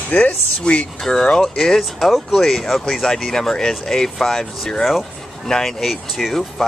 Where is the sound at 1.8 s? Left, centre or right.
Centre.